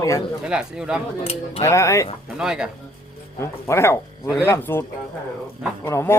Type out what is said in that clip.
ใช่ละ ซีอิ๊วดำ ไปแล้วไอ้ น้อยกะ มาแล้ว เริ่มสูตร คนเอาหม้อ